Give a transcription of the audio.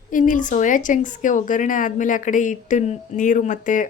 ಇನ್ನಿಲ್ಲಿ soya ಚಂಕ್ಸ್ಗೆ ಒಗ್ಗರಣೆ ಆದಮೇಲೆ ಆ ಕಡೆ ಹಿಟ್ಟು, ನೀರು ಮತ್ತು.